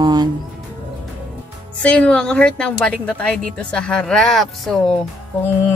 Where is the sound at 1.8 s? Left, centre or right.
Centre.